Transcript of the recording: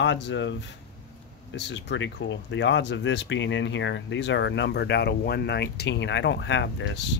Odds of this is pretty cool. The odds of this being in here, these are numbered out of 119. I don't have this.